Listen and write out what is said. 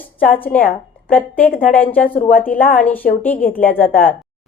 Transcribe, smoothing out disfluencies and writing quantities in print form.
चाचण्या प्रत्येक धड्यांच्या सुरुवातीला आणि शेवटी घेतल्या जातात.